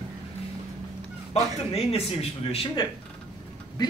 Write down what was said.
Baktım neyin nesiymiş bu diyor. Şimdi.